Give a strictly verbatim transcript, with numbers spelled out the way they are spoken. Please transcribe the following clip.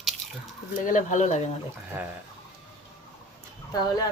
উবলে গেলে ভালো লাগে না দেখতে। হ্যাঁ। তাহলে।